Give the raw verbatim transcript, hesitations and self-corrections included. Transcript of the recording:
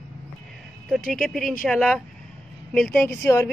तो ठीक है, फिर इंशाल्लाह मिलते हैं किसी और।